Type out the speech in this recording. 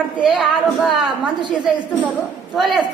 పడితే వాళ్ళు ఒక మందు సీసా ఇస్తున్నారు, తోలేస్తున్నారు.